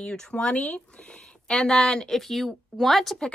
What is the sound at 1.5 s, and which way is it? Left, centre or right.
Speech, centre.